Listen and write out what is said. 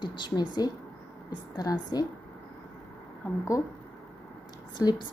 Stitch में से इस तरह से हमको स्लिप।